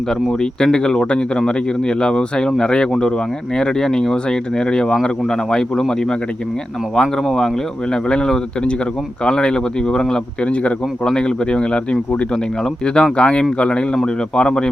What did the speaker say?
தருமபுரி, திண்டுக்கல், ஒட்டன்சத்திரம் வரைக்கும் இருந்து எல்லா விவசாயிகளும் நிறைய கொண்டு வருவாங்க. நேரடியாக நீங்கள் விவசாயிகிட்ட நேரடியாக வாங்குறதுக்கு உண்டான வாய்ப்புகளும் அதிகமாக கிடைக்குங்க. நம்ம வாங்குறோமோ வாங்கலையோ விலை நிலவரத்தை தெரிஞ்சுக்கிறதுக்கும் கால்நடைகளை பற்றி விவரங்களை தெரிஞ்சுக்கிறதுக்கும் குழந்தைகள் பெரியவங்க எல்லாத்தையும் கூட்டிகிட்டு வந்தீங்கனாலும் இதுதான் காங்கேயம் கால்நடைகள் நம்முடைய பாரம்பரிய.